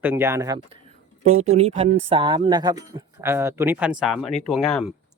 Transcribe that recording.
ตึงยางนะครับ โปรตัวนี้1,300นะครับ ตัวนี้1,300อันนี้ตัวง่าม